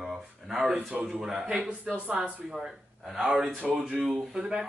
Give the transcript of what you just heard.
Off, and I already told you what I. Paper's still signed, sweetheart. And I already told you. Put it back.